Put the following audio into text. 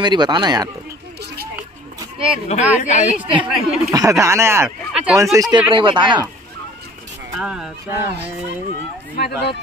मेरी बताना यार, तो बताना यार, कौन से स्टेप रही बताना। आता है।